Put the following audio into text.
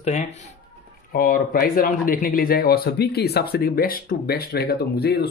हैं। और price around देखने के लिए जाए और सभी के हिसाब से देखिए best to best रहेगा। तो मुझे।